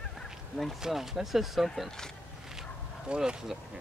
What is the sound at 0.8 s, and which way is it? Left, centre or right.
Speech, centre.